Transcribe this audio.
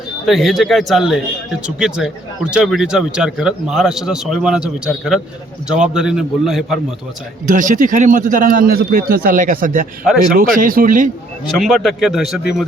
तर हे जे काय चाललंय ते चुकीचं आहे. पुढच्या पिढीचा विचार करत, महाराष्ट्राचा स्वाभिमानाचा विचार करत जबाबदारीने बोलणं हे फार महत्त्वाचं आहे. दहशतीखाली मतदारांना आणण्याचा प्रयत्न चाललाय का सध्या? अरे, म्हणजे लोकशाही सोडली. 100% दहशतीमध्ये.